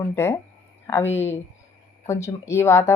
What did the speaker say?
ఉంటే అవి కొంచెం ఈ.